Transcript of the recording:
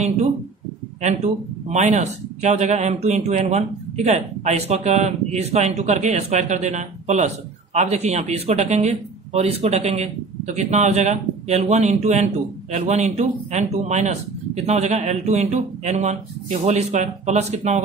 Into N2 minus क्या हो जाएगा M2 into N1, ठीक है। और इसका इंटू करके स्क्वायर कर देना है, प्लस आप देखिए यहाँ पे इसको ढकेंगे और इसको ढकेंगे तो कितना हो जाएगा L1 into N2, L1 into N2 minus कितना हो जाएगा L2 into N1 ये whole square plus कितना होगा।